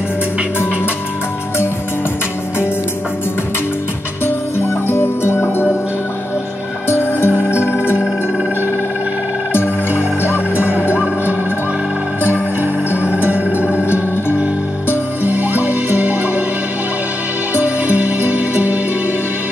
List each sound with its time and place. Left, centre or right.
4.2 s music: left
6.9 s music: left
9.5 s music: left
13.3 s music: right
15.2 s music: right
17.6 s music: right